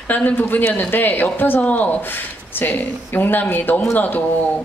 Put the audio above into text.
라는 부분이었는데 옆에서 이제 용남이 너무나도.